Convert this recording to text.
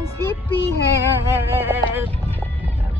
Sleepyhead.